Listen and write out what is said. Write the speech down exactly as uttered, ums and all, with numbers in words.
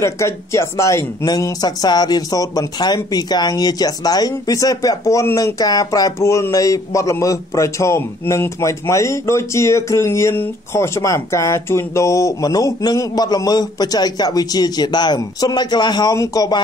រកិច្ចជាក់ស្ដែង និងសិក្សារៀនសូត្របន្ថែមពីការងារជាក់ស្ដែង ពិសេសពាក់ព័ន្ធនឹងការប្រែប្រួលនៃបទល្មើសប្រឈមនិងថ្មីថ្មី ដូចជាគ្រឿងញៀនខុសច្បាប់ ការជួញដូរមនុស្ស និងបទល្មើសបច្ចេកវិទ្យាជាដើម។ សម្ដេចក្រឡាហោមក៏បាន